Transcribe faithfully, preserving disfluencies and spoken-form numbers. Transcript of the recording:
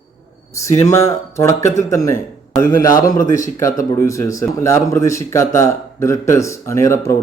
Cinema തുടക്കത്തിൽ തന്നെ അതിൽ നിന്ന് ലാഭം പ്രതീക്ഷിക്കാത്ത പ്രൊഡ്യൂസേഴ്സ്, ലാഭം പ്രതീക്ഷിക്കാത്ത ഡയറക്ടേഴ്സ്, അണിയറ പ്രവർത്തകർ.